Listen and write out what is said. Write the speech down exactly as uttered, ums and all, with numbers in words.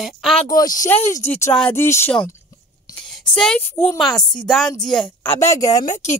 I go change the tradition. Say if woman sit down there, abeg eh, make e.